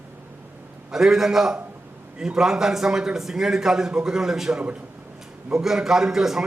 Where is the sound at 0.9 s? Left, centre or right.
Centre.